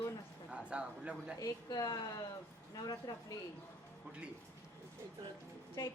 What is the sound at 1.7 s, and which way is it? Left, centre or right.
Speech, left.